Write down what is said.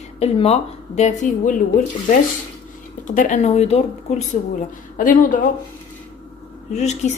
الماء دافي هو الأول باش يقدر انه يدور بكل سهولة. غادي نوضعوا جوج.